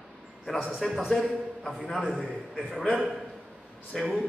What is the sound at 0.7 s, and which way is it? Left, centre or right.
A man's voice, centre.